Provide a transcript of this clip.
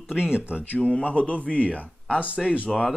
30 de uma rodovia, às 6 horas.